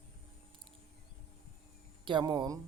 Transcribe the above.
কেমন?